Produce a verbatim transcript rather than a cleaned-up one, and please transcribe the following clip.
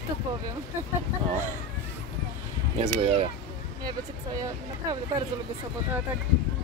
To powiem. No. Niezłe jaja. Nie, wiecie co, ja naprawdę bardzo lubię Sopot, ale tak.